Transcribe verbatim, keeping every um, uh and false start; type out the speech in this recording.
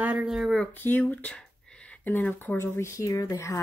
Ladder there, real cute. And then of course over here they have